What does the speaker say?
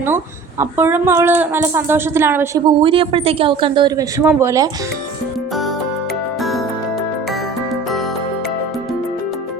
അപ്പോഴും അവൾ നല്ല സന്തോഷത്തിലാണ്. പക്ഷേ ഇപ്പോൾ ഊരിയപ്പോഴത്തേക്ക് അവൾക്ക് എന്തോ ഒരു വിഷമം പോലെ.